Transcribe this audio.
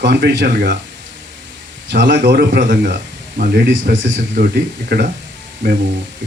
కాన్ఫిడెన్షియల్గా చాలా గౌరవప్రదంగా మా లేడీస్ ప్రెసిడెంట్ తోటి ఇక్కడ మేము.